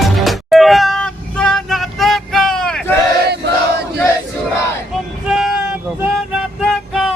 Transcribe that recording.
आमचं नातं काय? तुमचं आमचं नातं काय?